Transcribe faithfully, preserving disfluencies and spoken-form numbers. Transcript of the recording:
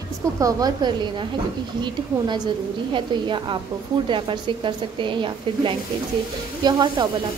इसको कवर कर लेना है क्योंकि हीट होना ज़रूरी है। तो यह आप फूड रैपर से कर सकते हैं या फिर ब्लैंकेट से या हॉट टॉवल आप।